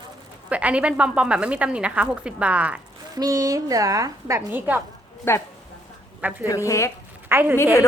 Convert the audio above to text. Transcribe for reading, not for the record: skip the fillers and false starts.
อันนี้เป็นปอมๆแบบไม่มีตำหนินะคะ 60 บาท มีเหลือแบบนี้กับ แบบ แบบถือนี้ ถือเค้ก ไอถือเค้ก มีถือ